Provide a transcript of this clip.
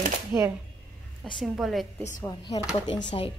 Here, assemble it, this one. Here, put inside.